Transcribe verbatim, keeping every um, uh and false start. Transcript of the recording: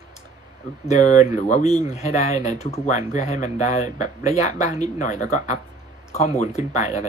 เดินหรือว่าวิ่งให้ได้ในทุกๆวันเพื่อให้มันได้แบบระยะบ้างนิดหน่อยแล้วก็อัพข้อมูลขึ้นไปอะไร